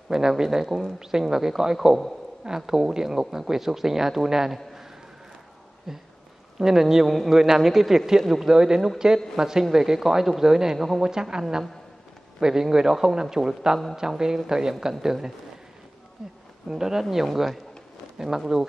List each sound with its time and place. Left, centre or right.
0.1 s speech: centre
5.9 s speech: centre
8.5 s speech: right
18.1 s speech: centre